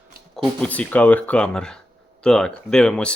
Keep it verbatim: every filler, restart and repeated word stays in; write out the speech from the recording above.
Купу цікавих камер. Так, дивимося.